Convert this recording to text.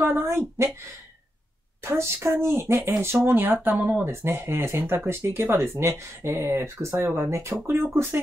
はない。ね。確かにね、性に合ったものをですね、選択していけばですね、副作用がね、極力防